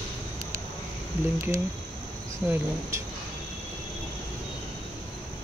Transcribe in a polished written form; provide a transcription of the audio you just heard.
Blinking side light.